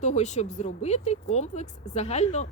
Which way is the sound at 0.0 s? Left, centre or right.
Left.